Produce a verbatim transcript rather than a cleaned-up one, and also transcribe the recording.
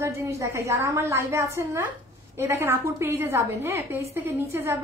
জিনিস দেখাই, যারা আমার লাইভে আছেন না, এই দেখেন আপুর পেজে যাবেন, হ্যাঁ পেজ থেকে নিচে যাবেন।